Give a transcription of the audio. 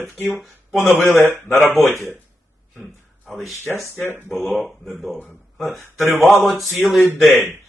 Батьків поновили на роботі. Але щастя було недовгим. Тривало цілий день.